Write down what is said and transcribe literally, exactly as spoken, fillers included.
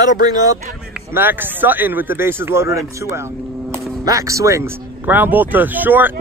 That'll bring up Max Sutton with the bases loaded and two out. Max swings. Ground ball to short.